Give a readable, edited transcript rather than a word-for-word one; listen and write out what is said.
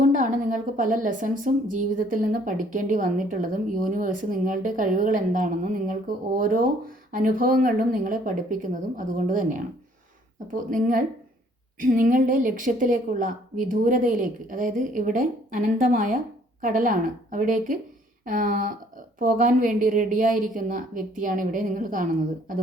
അതുകൊണ്ടാണ് നിങ്ങൾക്ക് പല ലെസൺസും ജീവിതത്തിൽ നിന്ന് പഠിക്കേണ്ടി വന്നിട്ടുള്ളതും യൂണിവേഴ്സ് നിങ്ങളുടെ കഴിവുകൾ എന്താണെന്നും നിങ്ങൾക്ക് ഓരോ അനുഭവങ്ങളിലും നിങ്ങളെ പഠിപ്പിക്കുന്നതും അതുകൊണ്ട് തന്നെയാണ്. അപ്പോൾ നിങ്ങൾ നിങ്ങളുടെ ലക്ഷ്യത്തിലേക്കുള്ള വിദൂരതയിലേക്ക്, അതായത് ഇവിടെ അനന്തമായ കടലാണ്, അവിടേക്ക് പോകാൻ വേണ്ടി റെഡിയായിരിക്കുന്ന വ്യക്തിയാണ് ഇവിടെ നിങ്ങൾ കാണുന്നത്.